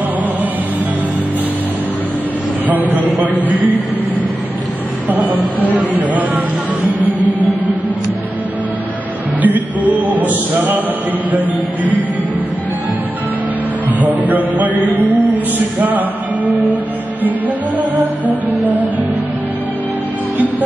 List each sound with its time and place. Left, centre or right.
2.6 s a sound: right
3.4 s music: right
5.0 s music: right
9.4 s music: right
13.9 s a sound: right
17.9 s music: right